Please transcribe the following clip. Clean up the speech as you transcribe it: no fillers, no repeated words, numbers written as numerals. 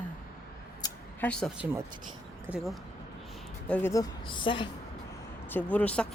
할 수 없지 뭐 어떻게. 그리고 여기도 싹 이제 물을 싹.